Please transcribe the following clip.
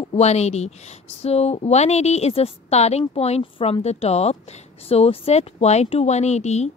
180. So 180 is the starting point from the top. So set Y to 180.